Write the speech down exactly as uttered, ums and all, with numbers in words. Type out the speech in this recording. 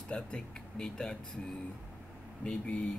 Static data to maybe.